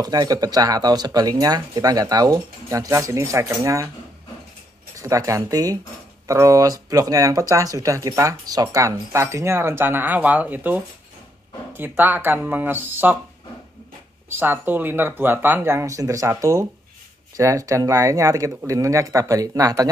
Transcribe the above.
Bloknya ikut pecah atau sebaliknya, kita nggak tahu. Yang jelas ini shakernya kita ganti, terus bloknya yang pecah sudah kita sokan. Tadinya rencana awal itu kita akan mengesok satu liner buatan yang silinder satu dan lainnya linernya kita balik. Nah, ternyata